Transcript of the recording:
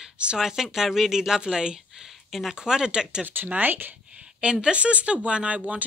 So I think they're really lovely and are quite addictive to make. And this is the one I wanted.